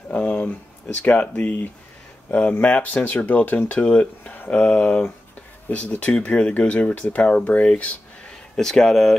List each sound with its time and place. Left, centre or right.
0.1 s a sound: left
1.0 s speech: left
8.5 s speech: centre